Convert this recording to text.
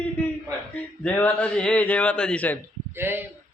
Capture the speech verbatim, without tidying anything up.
જય માતાજી, હે જય માતાજી સાહેબ. જય.